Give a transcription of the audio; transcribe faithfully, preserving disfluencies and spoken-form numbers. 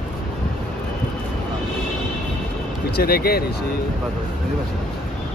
पीछे देखे ऋषि. बस बस.